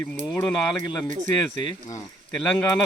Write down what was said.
3, 4 ఇలా మిక్స్ చేసి తెలంగాణ.